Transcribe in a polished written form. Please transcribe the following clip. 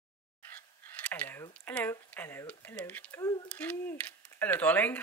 Hello, hello, hello, hello. Ooh, ee. Hello, darling.